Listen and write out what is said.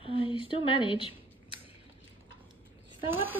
Oh, you still manage. So what the